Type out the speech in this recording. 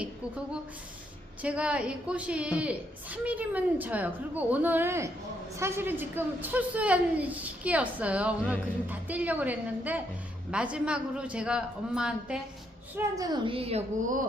있고 그리고 제가 이 꽃이 3일이면 져요. 그리고 오늘 사실은 지금 철수한 시기였어요. 오늘 그림 다 떼려고 그랬는데 마지막으로 제가 엄마한테 술 한잔 올리려고.